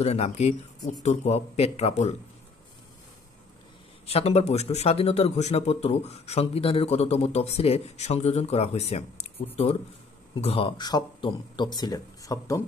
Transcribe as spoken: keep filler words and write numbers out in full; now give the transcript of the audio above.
নাম কি? উত্তর ক, পেট্রাপোল। সাত নম্বর প্রশ্ন, স্বাধীনতার ঘোষণাপত্র সংবিধানের কততম তফসিলে সংযোজন করা হয়েছে? উত্তর ঘ, সপ্তম তফসিলে, সপ্তম।